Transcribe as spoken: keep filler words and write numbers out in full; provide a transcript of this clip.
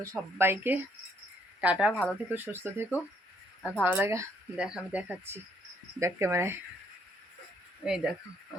সবাইকে টাটা, ভালো থেকো, সুস্থ থেকো। আর ভালো লাগে দেখ, আমি দেখাচ্ছি ব্যাক ক্যামেরায়, এই দেখো।